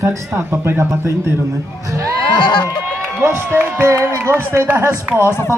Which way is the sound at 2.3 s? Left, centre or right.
Left.